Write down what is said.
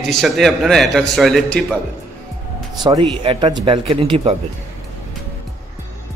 এটির সাথে আপনারা অ্যাটাচ টয়লেটটি পাবেন, সরি অ্যাটাচ ব্যালকনিটি পাবেন।